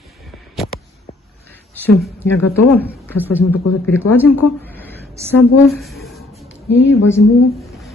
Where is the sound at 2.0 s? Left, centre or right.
Centre.